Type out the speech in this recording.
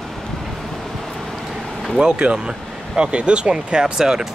Welcome. Okay, this one caps out at